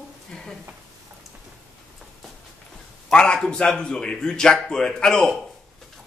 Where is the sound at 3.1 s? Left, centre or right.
Centre.